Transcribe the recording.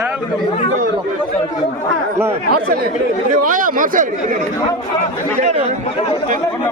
Marshal, இப்படி வாயா marshal.